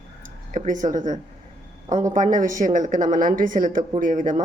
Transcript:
எப்படி சொல்கிறது, அவங்க பண்ண விஷயங்களுக்கு நம்ம நன்றி செலுத்தக்கூடிய விதமாக.